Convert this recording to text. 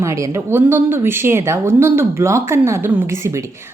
ಮಾಡಿ ಅಂದರೆ ಒಂದೊಂದು ವಿಷಯದ ಒಂದೊಂದು ಬ್ಲಾಕನ್ನಾದರೂ ಮುಗಿಸಿಬಿಡಿ.